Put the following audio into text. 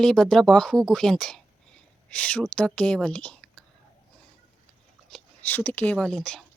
ಭದ್ರ ಬಾಹು ಗುಹೆ ಅಂತೆ. ಶ್ರುತಕೇವಲಿ, ಶ್ರುತಿ ಕೇವಲಿ ಅಂತೆ.